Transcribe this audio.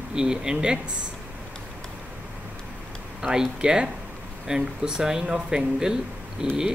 A and X I cap and cosine of angle A.